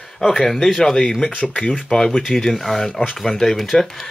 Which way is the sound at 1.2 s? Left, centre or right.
Left.